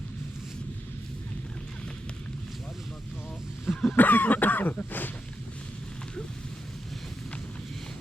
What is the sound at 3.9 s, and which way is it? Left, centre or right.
Cough, left.